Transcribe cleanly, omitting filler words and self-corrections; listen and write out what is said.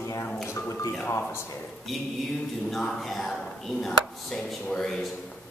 The animals that would be confiscated. You do not have enough sanctuaries.